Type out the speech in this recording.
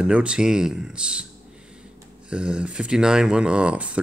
No teens. 59, one off.